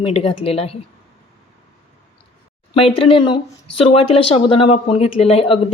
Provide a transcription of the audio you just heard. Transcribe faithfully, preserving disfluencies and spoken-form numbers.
मीठ घातलेलं आहे. मैत्रिणींनो, सुरुवातीला साबुदाणा वाफवून घेतलेला आहे. अगदी.